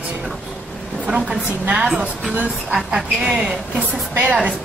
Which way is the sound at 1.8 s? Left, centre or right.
Centre.